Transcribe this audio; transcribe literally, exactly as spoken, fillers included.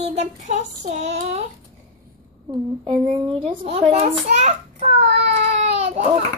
The pressure. And then you just put the surfboard. Oh.